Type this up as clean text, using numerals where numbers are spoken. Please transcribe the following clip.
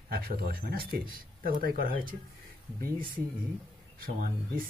110 minus 30। দেখো তাই করা হয়েছে, বিসিই সমান।